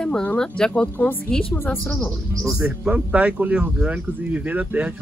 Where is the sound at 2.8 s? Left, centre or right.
Right.